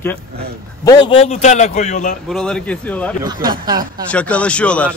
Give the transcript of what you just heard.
Bol bol Nutella koyuyorlar. Buraları kesiyorlar. Yok yok. Şakalaşıyorlar.